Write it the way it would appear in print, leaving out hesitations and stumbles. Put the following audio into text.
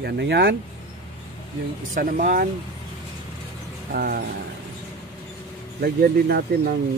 Yan na yan. Yung isa naman, lagyan din natin ng